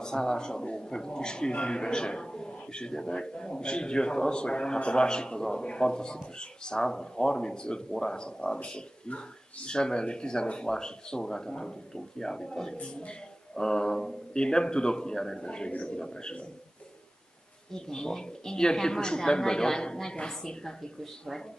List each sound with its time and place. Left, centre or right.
0.0 s a woman's voice: centre
17.7 s a woman's voice: centre